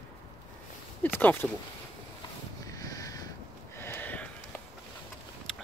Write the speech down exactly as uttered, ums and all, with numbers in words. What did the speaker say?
It's comfortable.